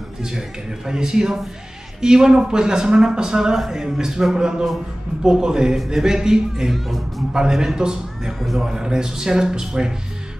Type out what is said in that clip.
Noticia de que había fallecido. Y bueno, pues la semana pasada me estuve acordando un poco de Betty por un par de eventos, de acuerdo a las redes sociales, pues fue